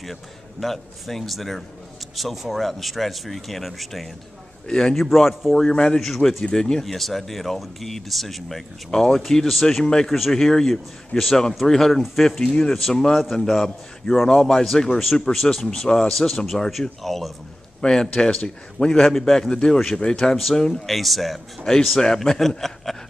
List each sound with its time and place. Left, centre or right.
0.0 s speech: centre
4.6 s speech: centre
4.9 s speech: centre
5.6 s speech: centre
5.9 s speech: centre
6.5 s speech: centre
16.2 s speech: centre
18.1 s speech: centre
20.8 s speech: centre